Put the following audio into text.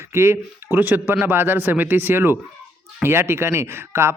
की कृषी उत्पन्न बाजार समिती सेलू या ठिकाणी.